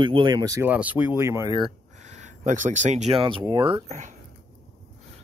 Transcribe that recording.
Sweet William. I see a lot of Sweet William out here. Looks like St. John's wort.